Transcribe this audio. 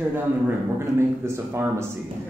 Tear down the room. We're going to make this a pharmacy.